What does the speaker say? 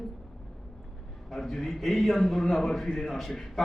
আর যদি এই আন্দোলন আবার ফিরে না আসে।